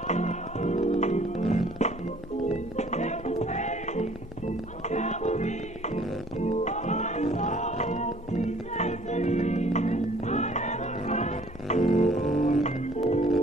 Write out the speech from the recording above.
(no speech)